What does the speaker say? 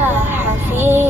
حفيظ.